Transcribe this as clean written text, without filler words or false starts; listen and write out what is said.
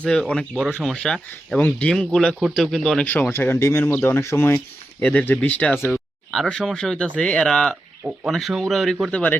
অনেক বড় সমস্যা। এবং ডিমগুলা খুঁড়তেও কিন্তু অনেক সমস্যা, কারণ ডিমের মধ্যে অনেক সময় এদের যে বিষটা আছে। আরও সমস্যা হইতাছে, এরা অনেক সময় উড়াউড়ি করতে পারে।